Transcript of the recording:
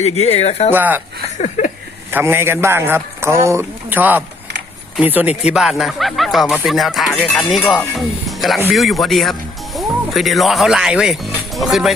อย่างนี้เองนะครับ ว่า ทำไงกันบ้างครับ เขาชอบ มีโซนิกที่บ้านนะ ก็มาเป็นแนวทางเลยคันนี้ก็ กำลังบิ้วอยู่พอดีครับ คือเดี๋ยวล้อเขาลายเว้ยเอาขึ้นไป